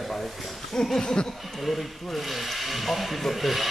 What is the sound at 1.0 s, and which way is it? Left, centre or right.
Speech, left.